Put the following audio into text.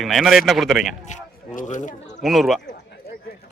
என்ன ரேட்னா கொடுத்துறீங்க? 300 ரூவா.